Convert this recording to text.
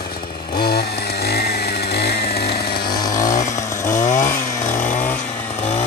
(no speech)